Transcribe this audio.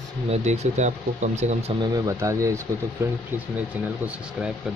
मैं देख सकते हैं आपको कम से कम समय में बता दिया इसको। तो फ्रेंड्स प्लीज़ मेरे चैनल को सब्सक्राइब कर।